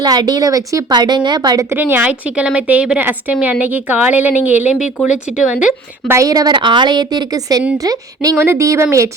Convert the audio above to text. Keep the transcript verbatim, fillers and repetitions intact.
அடியில் வச்சு படுங்க. படுத்துட்டு ஞாயிற்றுக்கிழமை தேய்பிறை அஷ்டமி அன்னைக்கு காலையில் நீங்கள் எழும்பி குளிச்சுட்டு வந்து பைரவர் ஆலயத்திற்கு சென்று நீங்கள் வந்து தீபம் ஏற்றி.